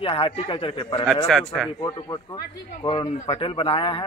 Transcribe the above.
Horticulture paper है। अच्छा। Report को कौन पटेल बनाया है।